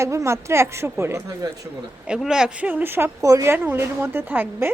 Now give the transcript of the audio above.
থাকবে মাত্র 100 করে। এগুলো 100, এগুলো সব কোরিয়ান উলের মধ্যে থাকবে।